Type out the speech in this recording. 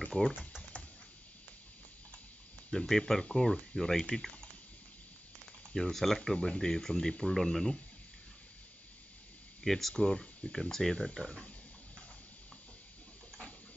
Code. Then paper code, you write it. You select from the pull down menu. Gate score, you can say that.